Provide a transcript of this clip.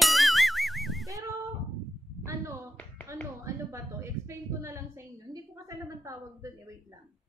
Pero, ano ba to? Explain ko na lang sa inyo. Hindi ko kasi alam ang tawag dun eh. Wait lang.